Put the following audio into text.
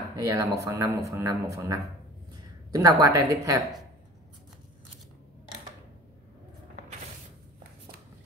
Như vậy là 1/5, 1/5, 1/5. Chúng ta qua trang tiếp theo.